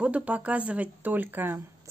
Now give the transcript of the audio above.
Буду показывать только